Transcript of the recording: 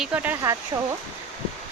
Three quarter হাত সহ।